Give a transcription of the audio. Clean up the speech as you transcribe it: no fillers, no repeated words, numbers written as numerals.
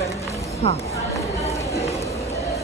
हाँ।